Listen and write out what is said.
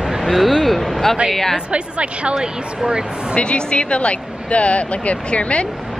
Ooh, okay, yeah. This place is hella esports. Did you see a pyramid?